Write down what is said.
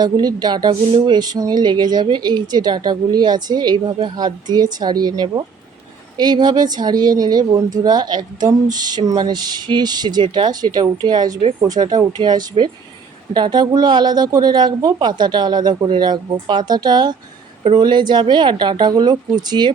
ডাঁটাগুলিও এর সঙ্গে লেগে যাবে। এই যে ডাঁটাগুলি আছে, এইভাবে হাত দিয়ে ছাড়িয়ে নেব। এইভাবে ছাড়িয়ে নিলে বন্ধুরা একদম মানে শীষ যেটা সেটা উঠে আসবে, খোসাটা উঠে আসবে। ডাঁটাগুলো আলাদা করে রাখবো, পাতাটা আলাদা করে রাখবো। পাতাটা রোলে যাবে আর ডাঁটাগুলো কুচিয়ে।